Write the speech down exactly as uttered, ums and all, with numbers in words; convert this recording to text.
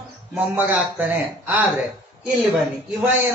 ಮೊಮ್ಮಗ ಆಗ್ತಾನೆ. ಆದ್ರೆ ಇಲ್ಲಿ ಬನ್ನಿ, ಇವ.